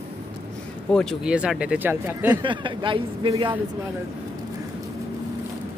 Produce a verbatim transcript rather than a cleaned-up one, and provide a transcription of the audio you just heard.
हो चुकी है साढ़े ते। चल चक। गाइस मिल गया समान।